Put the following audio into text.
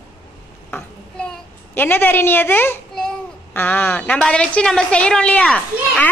என்ன தரிணி அது? நம்ம அதை வச்சு நம்ம செய்யறோம் இல்லையா?